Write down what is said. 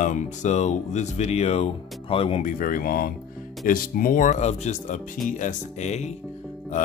So this video probably won't be very long. It's more of just a PSA.